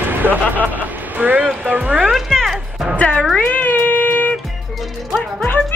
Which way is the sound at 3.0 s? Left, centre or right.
Left.